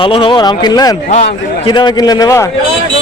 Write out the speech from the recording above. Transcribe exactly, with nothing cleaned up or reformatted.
ভালো খবর, আম কিনলেন? কি দামে কিনলেন রে বা?